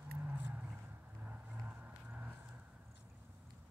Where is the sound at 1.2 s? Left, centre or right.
Centre.